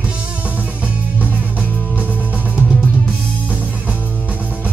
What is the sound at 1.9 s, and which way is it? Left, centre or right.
Music, right.